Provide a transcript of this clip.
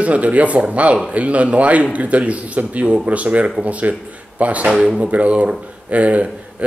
Es una teoría formal, no hay un criterio sustantivo para saber cómo se pasa de un operador.